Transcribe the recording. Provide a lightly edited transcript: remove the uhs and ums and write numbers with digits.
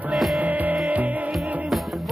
Clean.